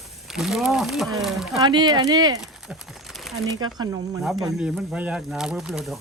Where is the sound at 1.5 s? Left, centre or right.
Centre.